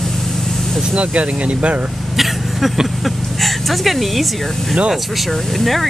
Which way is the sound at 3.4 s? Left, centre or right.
Centre.